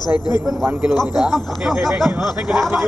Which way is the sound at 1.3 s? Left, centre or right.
Centre.